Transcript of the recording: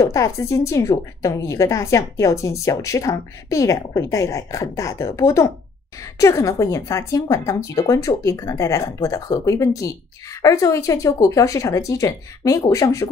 有大资金进入，等于一个大象掉进小池塘，必然会带来很大的波动。这可能会引发监管当局的关注，并可能带来很多的合规问题。而作为全球股票市场的基准，美股上市。